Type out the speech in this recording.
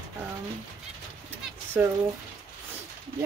So yeah.